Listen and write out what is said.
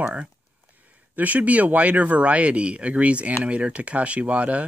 There should be a wider variety, agrees animator Takashi Wada,